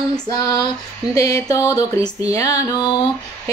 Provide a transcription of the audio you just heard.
De todo cristiano.